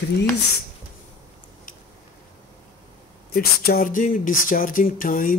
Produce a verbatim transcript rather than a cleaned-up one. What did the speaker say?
Increase its charging discharging time.